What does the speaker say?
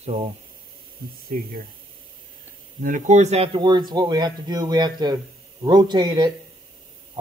So let's see here. And then of course afterwards what we have to do, we have to rotate it.